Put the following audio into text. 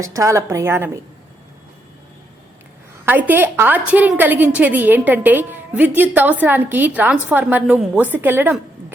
కష్టాల ప్రయాణమే. అయితే ఆశ్చర్యం కలిగించేది ఏంటంటే విద్యుత్ అవసరానికి ట్రాన్స్ఫార్మర్ను మోసుకెళ్లడం.